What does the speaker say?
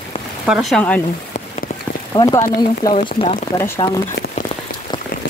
Para siyang ano. Ewan ko ano yung flowers na. Para siyang